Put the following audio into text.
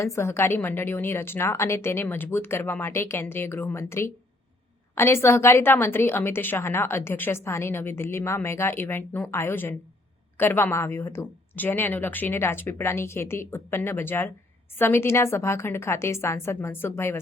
સહકારી મંડળીઓની રચના અને તેને મજબૂત કરવા માટે કેન્દ્રીય ગૃહમંત્રી અને સહકારિતા મંત્રી અમિત શાહના અધ્યક્ષસ્થાને નવી દિલ્હીમાં મેગા ઇવેન્ટનું આયોજન કરવામાં આવ્યું હતું, જેને અનુલક્ષીને રાજપીપળાની ખેતી ઉત્પન્ન બજાર સમિતિના સભાખંડ ખાતે સાંસદ મનસુખભાઈ.